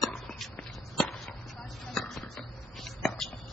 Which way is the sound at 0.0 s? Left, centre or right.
Centre.